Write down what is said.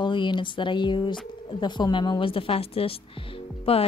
All the units that I used, the Phomemo was the fastest, but